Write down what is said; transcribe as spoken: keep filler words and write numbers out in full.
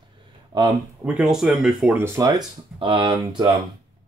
Um, we can also then move forward in the slides and um,